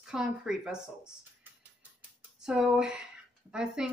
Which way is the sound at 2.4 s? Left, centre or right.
Centre.